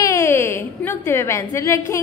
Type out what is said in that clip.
नुक्ते पे पेंसिल रखेंगे।